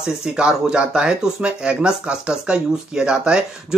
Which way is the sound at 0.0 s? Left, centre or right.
Centre.